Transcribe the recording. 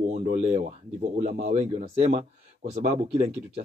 Kuondolewa. Ndivyo ulama wengi wanasema, kwa sababu kile ni kitu cha.